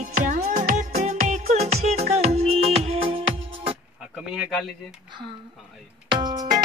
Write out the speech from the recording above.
चाहत में कुछ कमी है। हाँ, कमी है, गा लीजिए। हाँ। हाँ, आइए।